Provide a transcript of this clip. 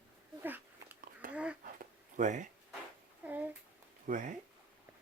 왜? 왜?